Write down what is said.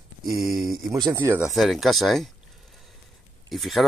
Y muy sencillo de hacer en casa, ¿eh? Y fijaros.